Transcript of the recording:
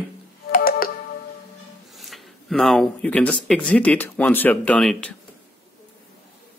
Now you can just exit it once you have done it.